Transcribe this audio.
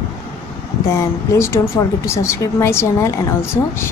Then please don't forget to subscribe my channel and also